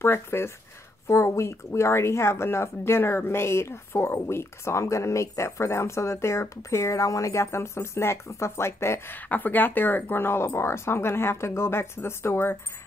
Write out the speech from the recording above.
breakfast for a week. We already have enough dinner made for a week, so I'm going to make that for them so that they're prepared. I want to get them some snacks and stuff like that. I forgot their granola bar, so I'm going to have to go back to the store.